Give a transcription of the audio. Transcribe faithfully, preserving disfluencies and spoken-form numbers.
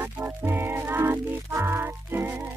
Atmosfera di pace.